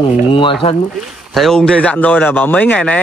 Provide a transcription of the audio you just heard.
Ngoài sân. Thầy Hùng thầy dặn rồi là bảo mấy ngày này.